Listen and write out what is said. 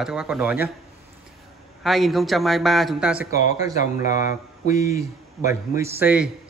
Cho các bác con đó nhé. 2023 chúng ta sẽ có các dòng là Q70C.